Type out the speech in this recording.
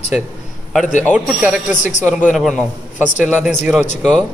சரி, அடுத்து output characteristics வரும்போது என்ன பண்ணணும்? ஃபர்ஸ்ட் எல்லாத்தையும் ஜீரோ வச்சுக்கோ.